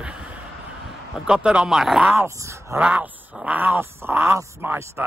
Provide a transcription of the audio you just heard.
I've got that on my Rausmeister.